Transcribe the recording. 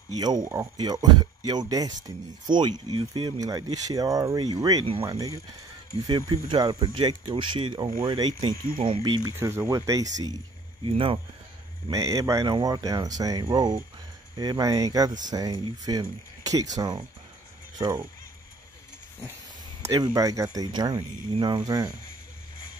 Your destiny for you. You feel me? Like, this shit already written, my nigga. You feel me? People try to project your shit on where they think you gonna be because of what they see. You know, man, everybody don't walk down the same road. Everybody ain't got the same, you feel me, kicks on. So, everybody got their journey, you know what I'm saying?